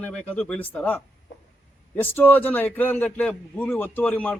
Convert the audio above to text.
ಬೇಕಾದ್ರೂ ಬೀಳಿಸ್ತಾರ? ಎಷ್ಟೋ ಜನ ಎಕರೆಗಟ್ಟಲೆ ಭೂಮಿ ಒತ್ತುವರಿ.